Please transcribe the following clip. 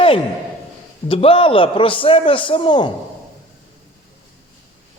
Дбала про себе саму.